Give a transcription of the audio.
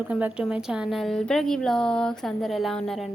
Welcome back to my channel Pragi vlogs. అందరు ఎలా ఉన్నారండి?